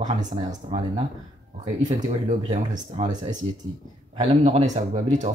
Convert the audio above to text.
Waxaan haysanaya isticmaalaynaa. Okay, eventiga wixii loo bixiya markaas isticmaalaysaa S iyo T waxay la mid noqonaysaa probability of.